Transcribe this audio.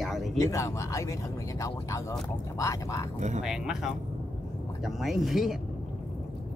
Nhất là mà ở Mỹ Thuận này nha câu trời ơi con chà bá không. Vàng mắc không? Trăm mấy ký.